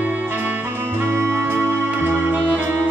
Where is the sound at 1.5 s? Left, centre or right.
Right.